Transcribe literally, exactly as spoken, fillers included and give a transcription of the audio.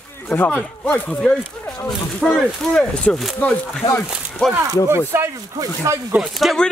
Wait, Harvey. Wait, you. Through it, through it. There's two of you. No, no. Wait, wait, No, boys. Save him, quick, save him, guys. Get rid